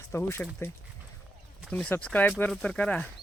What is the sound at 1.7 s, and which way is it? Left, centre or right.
Speech, left.